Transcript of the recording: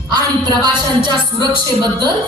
आणि प्रवाशांच्या सुरक्षेबद्दल.